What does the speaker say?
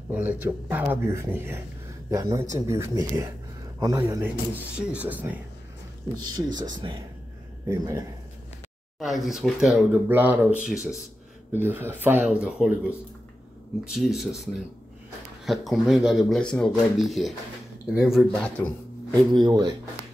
Lord, let your power be with me here. Your anointing be with me here. Honor your name in Jesus' name. In Jesus' name. Amen. This hotel with the blood of Jesus, with the fire of the Holy Ghost. In Jesus' name. I command that the blessing of God be here. In every bathroom, everywhere.